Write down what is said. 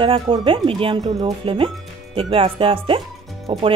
করবে medium to low ফ্লেমে, দেখবে আস্তে আস্তে ওপরে।